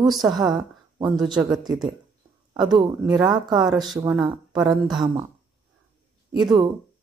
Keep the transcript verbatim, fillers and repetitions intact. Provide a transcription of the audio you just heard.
ಸಹ ಒಂದು ಜಗತ್ತಿದೆ. ಅದು ನಿರಾಕಾರ ಶಿವನ ಪರಂಧಾಮ. ಇದು.